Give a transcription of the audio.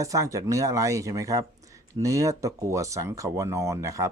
สร้างจากเนื้ออะไรใช่ไหมครับ เนื้อตะกั่วสังขวนรนะครับ